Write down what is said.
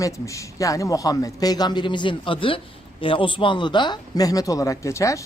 Mehmet'miş. Yani Muhammed. Peygamberimizin adı Osmanlı'da Mehmet olarak geçer.